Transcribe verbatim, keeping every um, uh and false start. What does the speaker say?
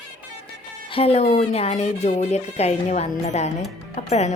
Hello, ഞാൻ ജോലിയൊക്കെ കഴിഞ്ഞ് വന്നതാണ്. അപ്പോഴാണ്.